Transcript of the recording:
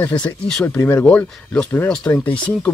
FC hizo el primer gol. Los primeros 35